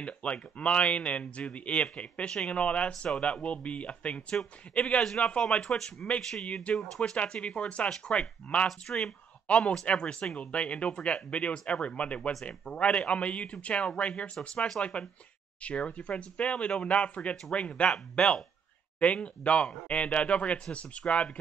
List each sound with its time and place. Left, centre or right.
0.0 s speech: centre